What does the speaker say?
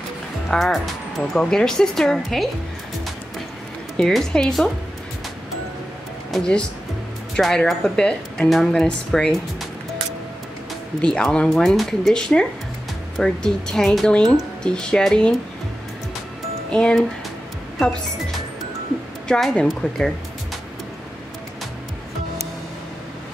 All right, we'll go get her sister. Okay, here's Hazel. I just dried her up a bit, and now I'm going to spray the all-in-one conditioner for detangling, deshedding, and helps dry them quicker.